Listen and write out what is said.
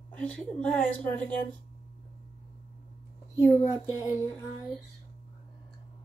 My eyes burn again. You rubbed it in your eyes.